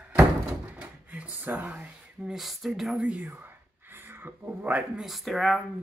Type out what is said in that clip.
It's I, Mr. W. What Mr. M.